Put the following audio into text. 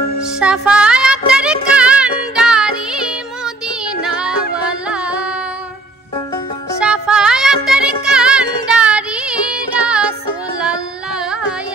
শাফায়াতের কান্ডারি মদিনাওয়ালা, শাফায়াতের কান্ডারি রাসূলুল্লাহ।